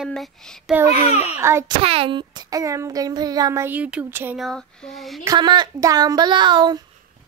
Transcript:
I'm building a tent, and I'm going to put it on my YouTube channel. Comment down below.